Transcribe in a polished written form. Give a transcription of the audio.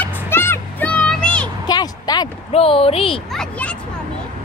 Catch that dory! Catch that dory! Not yet, Mommy.